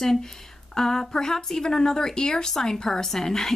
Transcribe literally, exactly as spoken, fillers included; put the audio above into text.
Uh, perhaps even another air sign person.